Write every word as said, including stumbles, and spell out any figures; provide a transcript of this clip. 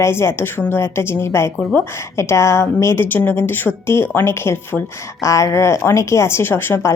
প্রাইসে এত সুন্দর একটা জিনিস বাই করব, এটা মেয়েদের জন্য কিন্তু সত্যি অনেক হেল্পফুল। আর অনেকে আছে সবসময়।